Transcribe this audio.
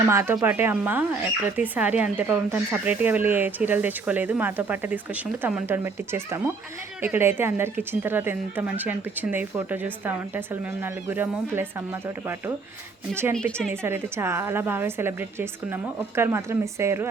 మాతో పాటే అమ్మ ప్రతిసారి అంతే, పాపం తను సపరేట్గా వెళ్ళి చీరలు తెచ్చుకోలేదు, మాతో పాటే తీసుకొచ్చినప్పుడు తమ్మునితో పెట్టించేస్తాము. ఇక్కడైతే అందరికి ఇచ్చిన తర్వాత ఎంత మంచిగా అనిపించింది ఈ ఫోటో చూస్తూ ఉంటే. అసలు మేము నలుగురము ప్లస్ అమ్మతో పాటు మంచిగా అనిపించింది. ఈసారి అయితే చాలా బాగా సెలబ్రేట్ చేసుకున్నాము. ఒక్కరు మాత్రం మిస్ అయ్యారు.